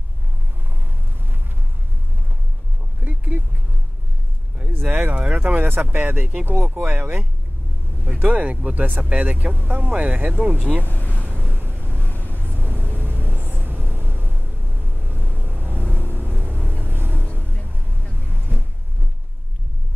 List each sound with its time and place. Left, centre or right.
3.0 s a sound: right
4.8 s speech: centre
5.4 s speech: right
6.5 s speech: right
10.9 s vehicle: left
11.4 s vehicle: right
11.9 s vehicle: left
12.4 s vehicle: right
15.7 s vehicle: left
16.8 s vehicle: right
17.3 s vehicle: left